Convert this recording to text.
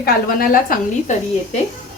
कालवणाला चांगली तरी येते.